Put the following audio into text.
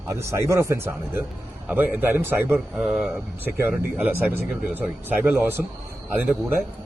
അത് cyber offence ആണ് ഇത്. അപ്പോൾ എന്തായാലും സൈബർ സെക്യൂരിറ്റി അല്ല, സൈബർ സെക്യൂരിറ്റി അല്ല, സോറി, സൈബർ ലോസും അതിന്റെ കൂടെ.